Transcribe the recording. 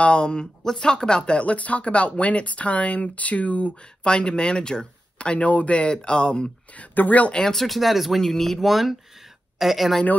Let's talk about that. Let's talk about when it's time to find a manager. I know that the real answer to that is when you need one. And I know